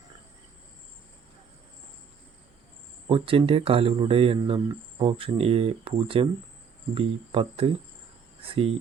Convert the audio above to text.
ഒച്ചിന്റെ കാലുകളുടെ എണ്ണം? Option A 0, B 10, C.